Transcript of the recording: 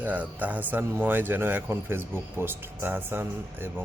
তাহসানময় যেন এখন Facebook post. Tahsan এবং।